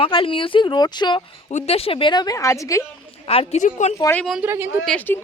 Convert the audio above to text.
Mahakal music road show উদ্দেশ্যে বেরোবে আজকেই। আর কিছুক্ষণ পরেই বন্ধুরা কিন্তু টেস্টিং।